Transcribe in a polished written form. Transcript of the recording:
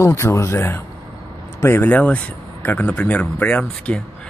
Солнце уже появлялось, как, например, в Брянске.